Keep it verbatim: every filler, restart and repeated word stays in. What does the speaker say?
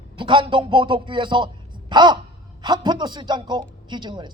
북한 동포 돕기 위해서 다 한 푼도 쓰지 않고 기증을 했습니다.